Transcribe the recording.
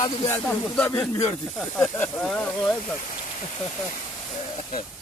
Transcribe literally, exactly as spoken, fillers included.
Adı ne diyor, bu da bilmiyor diyor. Ha, o hesap.